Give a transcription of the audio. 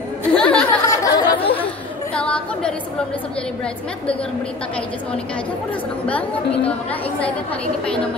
Kalau aku dari sebelum disuruh jadi bridesmaid, denger berita kayak Jess mau nikah aja aku udah seneng banget gitu. Makanya excited hari ini pengen nemenin.